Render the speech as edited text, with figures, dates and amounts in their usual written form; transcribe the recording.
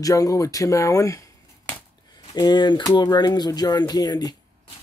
Jungle with Tim Allen. And Cool Runnings with John Candy.